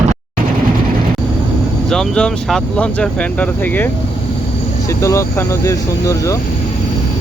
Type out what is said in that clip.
জমজম 7 লঞ্চের ফেন্ডার থেকে শীতলক্ষ্যা নদীর সৌন্দর্য।